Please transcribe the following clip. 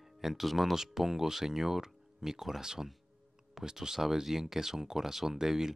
En tus manos pongo, Señor, mi corazón, pues tú sabes bien que es un corazón débil.